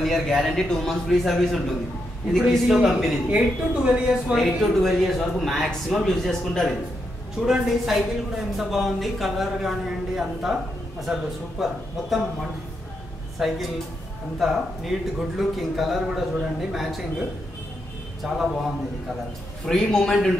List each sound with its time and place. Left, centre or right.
0.0 s a man's voice: centre
3.3 s a woman's voice: centre
4.4 s a man's voice: centre
7.4 s a woman's voice: centre
18.2 s a man's voice: centre
19.6 s a man's voice: centre